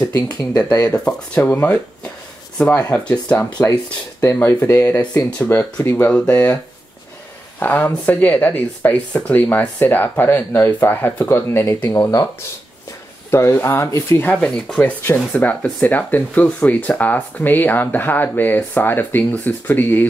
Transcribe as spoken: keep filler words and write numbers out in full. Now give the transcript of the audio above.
Thinking that they are the Foxtel remote. So I have just um, placed them over there. They seem to work pretty well there. Um, so yeah, that is basically my setup. I don't know if I have forgotten anything or not. So um, if you have any questions about the setup, then feel free to ask me. Um, the hardware side of things is pretty easy.